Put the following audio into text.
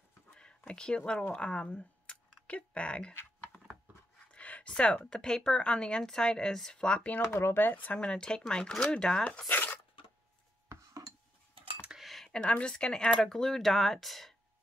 A cute little gift bag. So the paper on the inside is flopping a little bit, so I'm going to take my glue dots and I'm just going to add a glue dot.